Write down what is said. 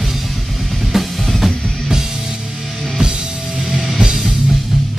(no speech)